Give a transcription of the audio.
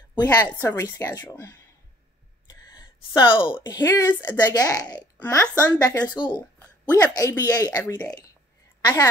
We had to reschedule. So here's the gag. My son's back in school. We have ABA every day. I have